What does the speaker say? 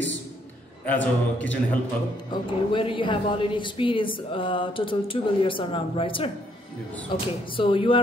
As a kitchen helper. Okay, where you have already experienced total 12 years around, right, sir? Yes. Okay, so you are.